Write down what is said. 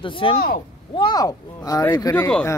আর এখানে।